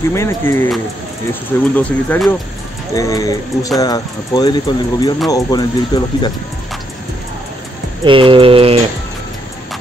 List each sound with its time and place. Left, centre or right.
0.1 s speech: centre
2.9 s speech: centre
8.0 s a sound: right